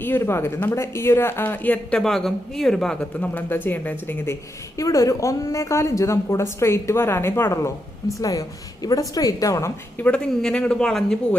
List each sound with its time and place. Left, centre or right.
0.0 s speech: left
2.0 s speech: centre
3.2 s speech: left
4.8 s a woman's voice: left
8.2 s a woman's voice: left
10.0 s speech: centre